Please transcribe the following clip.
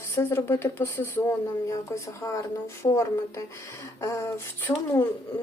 Все зробити по сезонам, якось гарно оформити. В цьому.